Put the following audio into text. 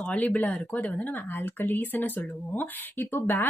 சாலிபிளாக இருக்கோ அதை வந்து நம்ம ஆல்கலீஸ்ன்னு சொல்லுவோம். இப்போ.